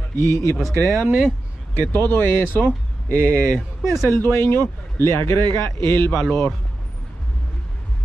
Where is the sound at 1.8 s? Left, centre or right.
Left.